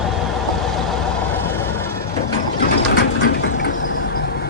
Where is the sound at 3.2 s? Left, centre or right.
Left.